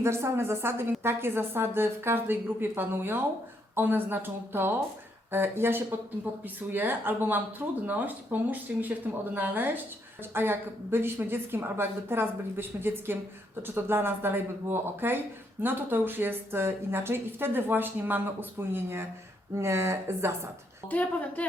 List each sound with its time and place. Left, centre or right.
0.0 s a woman's voice: right